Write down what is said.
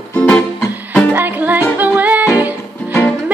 Like the way.